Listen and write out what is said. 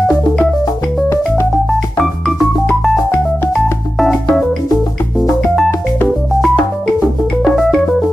(no speech)